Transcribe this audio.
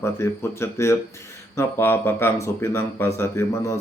paṭibujjhati, na pāpakaṃ supinaṃ passati,